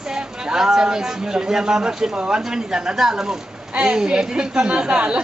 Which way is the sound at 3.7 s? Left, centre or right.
Right.